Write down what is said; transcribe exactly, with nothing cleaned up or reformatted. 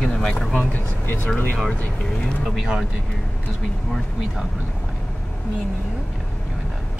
Get the microphone because it's really hard to hear you. It'll be hard to hear because we we're, we talk really quiet. Me and you? Yeah, you and I.